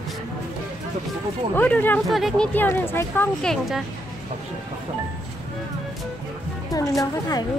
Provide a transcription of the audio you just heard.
โอ้ยดูน้องตัวเล็กนิดเดียวนึงใช้กล้องเก่งจ้ะ ดูน้องเขาถ่ายรูป